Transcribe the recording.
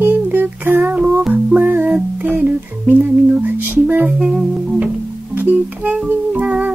イルカも待ってる。南の島へ来ていな。